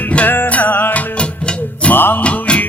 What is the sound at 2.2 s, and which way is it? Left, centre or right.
Music, left.